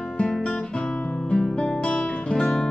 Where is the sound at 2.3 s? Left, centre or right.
Centre.